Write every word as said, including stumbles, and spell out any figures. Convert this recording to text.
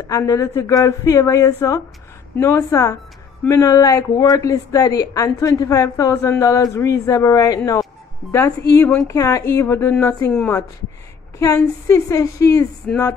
And the little girl favor you so? No sir, me no like worthless daddy, and twenty-five thousand dollars reasonable right now. That even can't even do nothing much. Can see say she's not.